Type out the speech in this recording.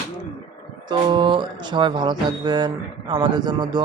তো সবাই ভালো থাকবেন, আমাদের জন্য দোয়া।